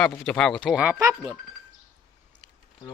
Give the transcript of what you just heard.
ปุ๊บ เจ้าภาพก็โทรหาปั๊บโลด ฮัลโ